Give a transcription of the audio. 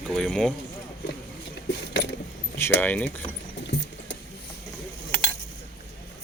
Клеймо. Чайник.